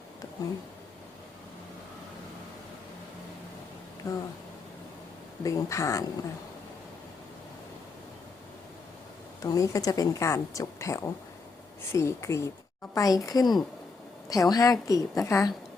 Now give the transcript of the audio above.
ตรงนี้ ก็ ดึงผ่านมา ตรงนี้ก็จะเป็นการจบแถว 4 กลีบต่อไปขึ้น แถว 5 กลีบนะคะ